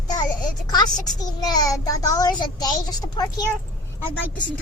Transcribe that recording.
It costs $16 a day just to park here. And like this.